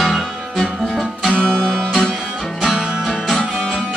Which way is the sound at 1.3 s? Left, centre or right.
Left.